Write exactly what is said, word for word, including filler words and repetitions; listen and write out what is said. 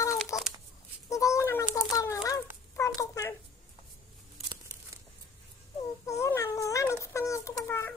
இருக்கு. இதையும் நம்ம கிளிட்டர் மேலே போட்டுக்கலாம். இதையும் நல்லா மிக்ஸ் பண்ணி எடுத்துக்க போகிறோம்.